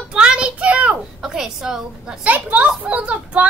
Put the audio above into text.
Bonnie too. Okay, so let's. They both hold a Bonnie.